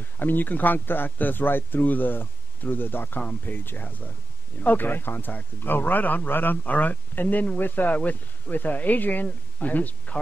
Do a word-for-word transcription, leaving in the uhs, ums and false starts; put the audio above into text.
I mean, you can contact us right through the through the dot com page. It has a you know, Okay. direct contact. Oh, right on, right on. All right. And then with uh, with with uh, Adrian, I have his card.